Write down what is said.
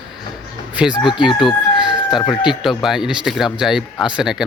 Facebook, YouTube, তারপরে TikTok বা Instagram যাই আছে না কেন।